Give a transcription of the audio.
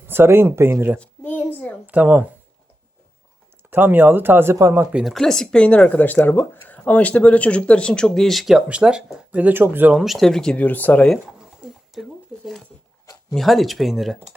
Sarayın peyniri. Bizim. Tamam. Tam yağlı taze parmak peynir. Klasik peynir arkadaşlar bu. Ama işte böyle çocuklar için çok değişik yapmışlar. Ve de çok güzel olmuş. Tebrik ediyoruz Saray'ı. Mihaliç peyniri.